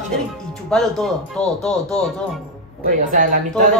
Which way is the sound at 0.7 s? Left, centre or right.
Centre.